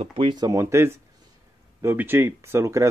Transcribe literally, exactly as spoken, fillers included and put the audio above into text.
Pui, să montezi. De obicei se lucrează.